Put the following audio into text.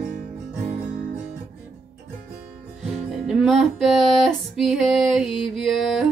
And in my best behavior.